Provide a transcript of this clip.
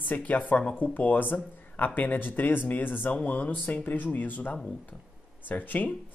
Aqui a forma culposa, a pena é de 3 meses a 1 ano sem prejuízo da multa. Certinho?